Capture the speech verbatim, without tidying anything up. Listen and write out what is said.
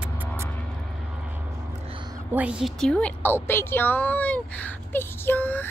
What are you doing? Oh, big yawn. Big yawn.